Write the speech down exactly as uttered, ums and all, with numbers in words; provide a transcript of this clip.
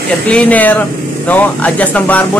Air cleaner, no? Adjust ng barbo.